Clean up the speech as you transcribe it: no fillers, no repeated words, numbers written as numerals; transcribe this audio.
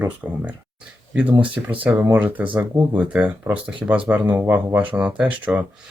Руського мира. Відомості про це ви можете загуглити, просто хіба зверну увагу вашу на те, що